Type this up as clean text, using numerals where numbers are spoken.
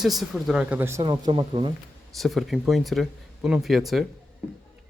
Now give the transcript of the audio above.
Sıfırdır arkadaşlar. Nokta Makro'nun sıfır pinpointer'ı. Bunun fiyatı